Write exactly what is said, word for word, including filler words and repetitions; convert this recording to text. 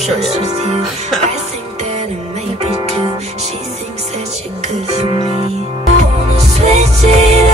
Show you. With you. I think that I might be too. She thinks that you're good for me. I wanna switch it.